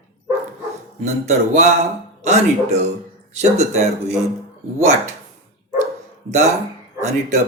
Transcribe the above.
नंतर वा आणि ट, शब्द तयार होईल वाट. दा आणि ट.